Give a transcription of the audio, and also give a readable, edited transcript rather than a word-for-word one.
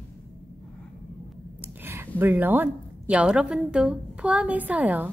물론 여러분도 포함해서요.